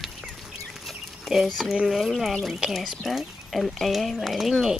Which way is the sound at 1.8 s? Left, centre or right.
Centre.